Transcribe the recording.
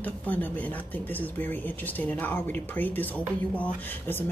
The fun of it, and I think this is very interesting, and I already prayed this over you all. As a